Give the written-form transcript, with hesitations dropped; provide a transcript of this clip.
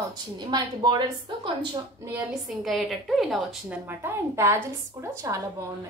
వచ్చింది మనకి బోర్డర్స్ తో కొంచెం నియర్లీ సింక్ అయ్యేటట్టు ఇలా వచ్చింది అనమాట. అండ్ టాజిల్స్ కూడా చాలా బాగున్నాయి.